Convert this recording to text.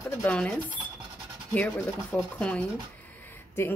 For the bonus, here we're looking for a coin. Didn't